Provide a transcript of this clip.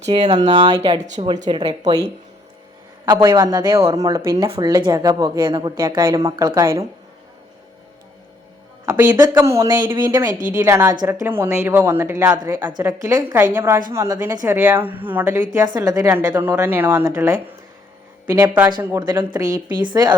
നന്നായിട്ട് അടിച്ചു പൊളിച്ചൊരു ട്രിപ്പ് പോയി. ആ പോയി വന്നതേ ഓർമ്മയുള്ളൂ. പിന്നെ ഫുള്ള് ജഗ പോകുകയായിരുന്നു കുട്ടികൾക്കായാലും മക്കൾക്കായാലും. അപ്പോൾ ഇതൊക്കെ 320-ന്റെ മെറ്റീരിയലാണ്. അജ്രക്കിൽ 320 വന്നിട്ടില്ല. അജ്രക്കിൽ കഴിഞ്ഞ പ്രാവശ്യം വന്നതിന് ചെറിയ മോഡൽ വ്യത്യാസമുള്ളത് 290 തന്നെയാണ് വന്നിട്ടുള്ളത്. പിന്നെ ഇപ്രാവശ്യം കൂടുതലും 3 പീസ്.